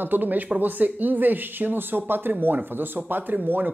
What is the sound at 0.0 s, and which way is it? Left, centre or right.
Speech, right.